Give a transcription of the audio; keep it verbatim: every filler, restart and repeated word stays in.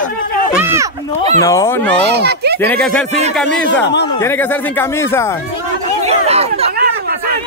No, no. Tiene que ser sin camisa. Tiene que ser sin camisa.